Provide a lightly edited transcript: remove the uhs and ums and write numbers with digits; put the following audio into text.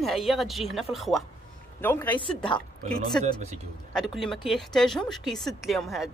ها هي غتجي هنا في الخوا، donc غيسدها، كيتسد. هذوك اللي ما كيحتاجهمش كيسد لهم هاد.